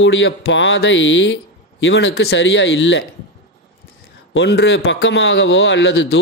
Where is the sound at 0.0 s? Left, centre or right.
Left.